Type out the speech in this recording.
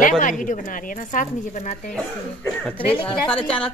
आज वीडियो बना रही है ना, साथ में ये बनाते हैं इसलिए। करेले की रेसिपी।